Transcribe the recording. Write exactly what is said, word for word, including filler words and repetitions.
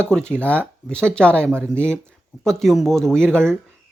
கள்ளக்குறிச்சியில் விஷச்சாராயம் அருந்தி முப்பத்தி ஒம்பது உயிர்கள்.